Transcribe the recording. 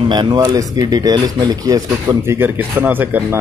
Manual, इसकी detail इसमें लिखी है, इसको कॉन्फ़िगर किस तरह से करना।